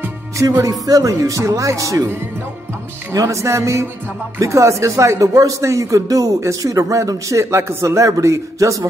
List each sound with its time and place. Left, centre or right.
0.6 s speech: right
3.1 s speech: right